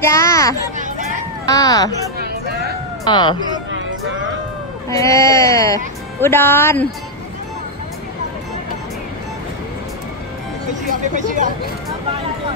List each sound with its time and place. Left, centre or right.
0.0 s speech: centre
0.7 s a sound: right
1.5 s speech: centre
2.1 s a sound: right
3.1 s speech: centre
3.7 s music: right
4.8 s speech: centre
10.9 s speech: right